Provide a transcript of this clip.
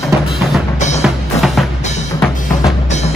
(no speech)